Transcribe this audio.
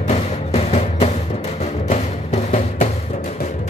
(no speech)